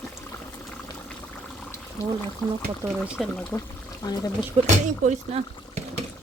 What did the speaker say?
ফুল এখনো কত রয়েছে লাগো, পানিটা বেশ করে করিস না।